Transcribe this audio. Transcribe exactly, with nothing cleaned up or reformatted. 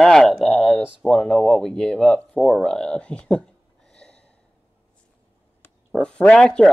Mad at that. I just want to know what we gave up for Ryon. Refractor.